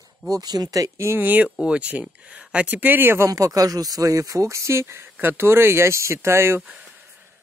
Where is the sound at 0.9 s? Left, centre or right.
Right.